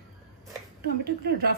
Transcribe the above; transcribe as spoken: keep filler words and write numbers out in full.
টমেটোগুলো রাফ।